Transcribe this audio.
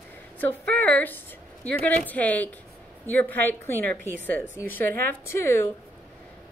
So first, you're going to take your pipe cleaner pieces. You should have two.